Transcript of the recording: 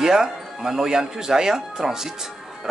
Dia manao ihany koa zahay transit.